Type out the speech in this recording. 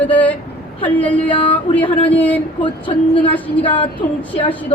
이르되 할렐루야, 우리 하나님 곧 전능하신 이가 통치하시도다.